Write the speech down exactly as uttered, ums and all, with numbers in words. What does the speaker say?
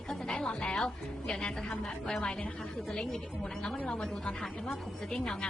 ก็จะได้หลอดแล้ว เดี๋ยวแนนจะทำแบบไวๆเลยนะคะ คือจะเล่นวิดีโอนะ แล้วเรามาดูตอนทากันว่าผมจะเด้งเงางาม